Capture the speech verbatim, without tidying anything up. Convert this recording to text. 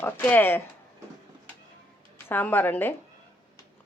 Okay, sambar అండి.